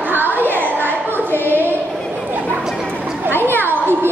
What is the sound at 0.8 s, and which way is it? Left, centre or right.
Child singing, right.